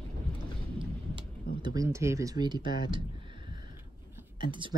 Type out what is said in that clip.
Oh, the wind here is really bad. And it's